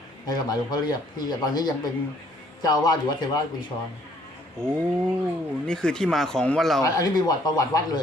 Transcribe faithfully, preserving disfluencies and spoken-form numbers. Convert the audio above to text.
ในสมัยหลวงพ่อเรียบที่ตอนนี้ยังเป็นเจ้าอาวาสอยู่วัดเทวราชกุญชร โอ้นี่คือที่มาของวัดเรา อันนี้มีวัดประวัติวัดเลย